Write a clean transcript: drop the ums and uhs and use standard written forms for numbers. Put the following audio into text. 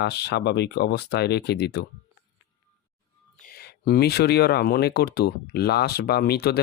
স্বাভাবিক অবস্থায় রেখে দিত। মিশরীয়রা মনে করত লাশ বা মৃতদেহ।